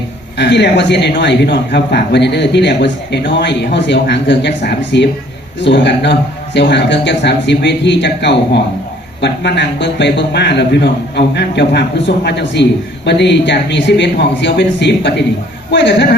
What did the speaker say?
ที่แรกว่าเสียน้อยๆพี่น้องครับฝากไว้ในเด้อที่แรกว่าเสียน้อยๆเฮาเสียวหางเครื่องจัก30โซกันเนาะเสียวหางเครื่องจัก30เวทีจักเก้าห้องบัดมานั่งเบิ่งไปเบิ่งมาแล้วพี่น้องเอางานเจ้าภาพคือส่งมาจังสี่บัดนี้จากมี11ห้องเสียวเป็น10บัดนี้โอ้ยกระทัน